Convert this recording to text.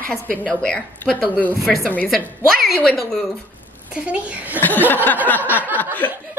Has been nowhere but the Louvre for some reason. Why are you in the Louvre? Tiffany?